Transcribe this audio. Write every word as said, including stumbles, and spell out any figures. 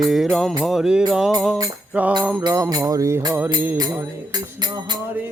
Ram Hare Ram Ram Ram Hare Hare. Hare Krishna Hare.